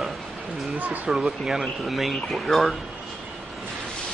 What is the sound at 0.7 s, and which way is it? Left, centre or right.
Speech, right.